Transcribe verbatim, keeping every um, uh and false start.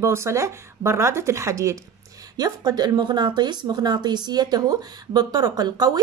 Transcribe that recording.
بوصلة برادة الحديد. يفقد المغناطيس مغناطيسيته بالطرق القوي.